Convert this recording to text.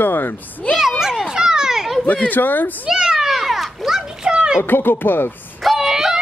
Charms. Yeah, Lucky Charms! Lucky Charms? Yeah! Lucky Charms! Or Cocoa Puffs? Cocoa.